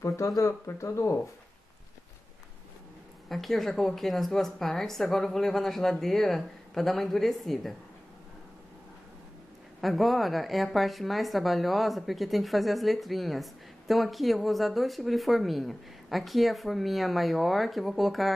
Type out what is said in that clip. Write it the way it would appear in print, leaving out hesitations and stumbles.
Por todo o ovo. Aqui eu já coloquei nas duas partes, agora eu vou levar na geladeira para dar uma endurecida. Agora é a parte mais trabalhosa, porque tem que fazer as letrinhas. Então aqui eu vou usar dois tipos de forminha. Aqui é a forminha maior, que eu vou colocar.